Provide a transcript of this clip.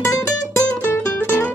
(no speech)